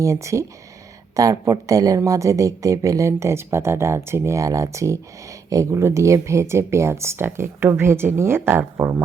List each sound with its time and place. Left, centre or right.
0.0 s speech: right